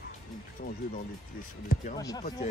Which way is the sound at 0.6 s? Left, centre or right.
Left.